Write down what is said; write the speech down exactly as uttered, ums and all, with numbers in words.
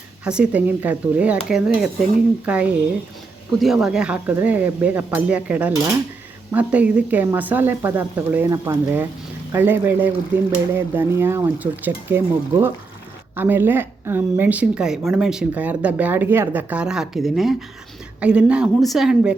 ಹಸಿ ತೆಂಗಿನಕಾಯಿ ತುರಿ. ಯಾಕೆಂದರೆ ತೆಂಗಿನಕಾಯಿ ಕುದಿಯೋವಾಗೆ ಹಾಕಿದ್ರೆ ಬೇಗ ಪಲ್ಯ ಕೆಡಲ್ಲ. ಮತ್ತು ಇದಕ್ಕೆ ಮಸಾಲೆ ಪದಾರ್ಥಗಳು ಏನಪ್ಪ ಅಂದರೆ ಕಡಲೆಬೇಳೆ, ಉದ್ದಿನಬೇಳೆ, ಧನಿಯಾ, ಒಂಚೂರು ಚಕ್ಕೆ ಮೊಗ್ಗು, ಆಮೇಲೆ ಮೆಣಸಿನ್ಕಾಯಿ, ಒಣಮೆಣ್ಸಿನ್ಕಾಯಿ ಅರ್ಧ ಬ್ಯಾಡಗಿ ಅರ್ಧ ಖಾರ ಹಾಕಿದ್ದೀನಿ. ಇದನ್ನು ಹುಣಸೆ ಹಣ್ಣು.